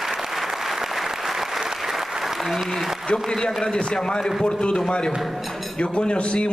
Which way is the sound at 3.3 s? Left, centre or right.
Left.